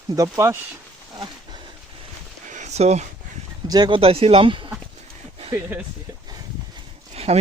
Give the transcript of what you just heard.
দপাস। So যে কথায় ছিলাম আমি।